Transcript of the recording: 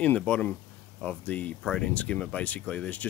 In the bottom of the protein skimmer, basically, there's just